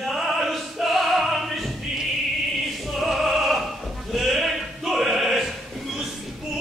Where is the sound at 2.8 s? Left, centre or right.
Centre.